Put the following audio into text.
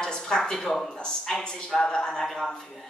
Praktikum, das einzig wahre Anagramm für